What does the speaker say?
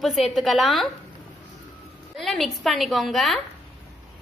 உப்பு சேர்த்துக்கலாம். நல்லா மிக்ஸ் பண்ணிக்கோங்க.